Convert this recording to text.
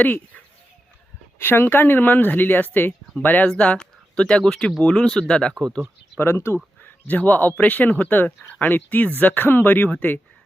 तरी शंका निर्माण झालेली असते. बऱ्याचदा तो त्या गोष्टी बोलूनसुद्धा दाखवतो, परंतु जेव्हा ऑपरेशन होतं आणि ती जखम बरी होते.